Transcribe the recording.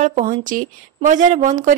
ପହଞ୍ଚି ବଜାର ବନ୍ଦ କରି।